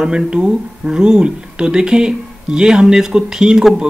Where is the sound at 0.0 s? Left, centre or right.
Centre.